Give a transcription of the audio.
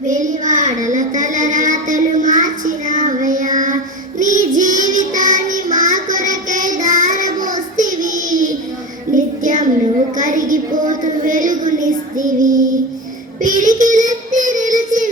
వెలివాడల తలరాతలు మార్చినావయ్యా, నీ జీవితాన్ని మా కొరకై దారబోస్తివి. నిత్యం నువ్వు కరిగిపోతూ వెలుగునిస్తివి. పిడికిలెత్తి నిలిచిన.